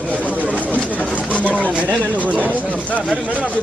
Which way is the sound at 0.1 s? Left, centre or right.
Left.